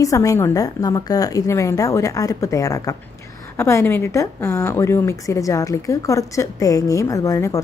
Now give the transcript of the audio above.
ഈ സമയം കൊണ്ട് നമുക്ക് ഇതിന് വേണ്ട ഒരു അരപ്പ് തയ്യാറാക്കാം. അപ്പോൾ അതിന് വേണ്ടിയിട്ട് ഒരു മിക്സിയുടെ ജാറിലേക്ക് കുറച്ച് തേങ്ങയും അതുപോലെ തന്നെ.